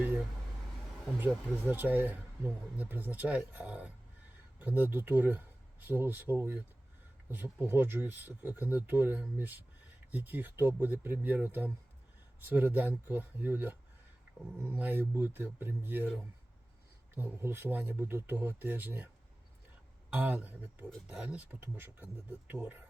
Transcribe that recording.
Там вже призначає, ну не призначає, а кандидатури согласовують, погоджують кандидатури, між які хто буде прем'єром, там Свириденко Юля має бути прем'єром. Ну, голосування буде того тижня. Але відповідальність, тому що кандидатура.